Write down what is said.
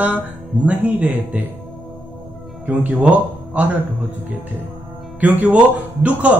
नहीं रहते, क्योंकि वो अरहत हो चुके थे, क्योंकि वो दुख।